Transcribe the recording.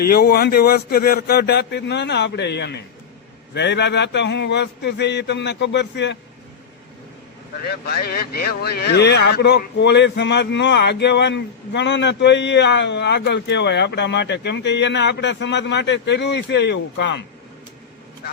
એવું અંધી વસ્તુ કઢાતી જ ના ને આપણે એને. જાહેરાત આતા હું વસ્તુ છે એ તમને ખબર છે? અરે ભાઈ, એ જે હોય એ આપણો કોળી સમાજનો આગેવાન ગણો ને તો એ આગળ કહેવાય આપણા માટે, કેમ કે એને આપણા સમાજ માટે કર્યું છે એવું કામ.